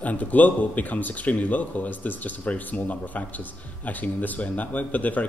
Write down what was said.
And the global becomes extremely local, as there's just a very small number of factors acting in this way and that way, but they're very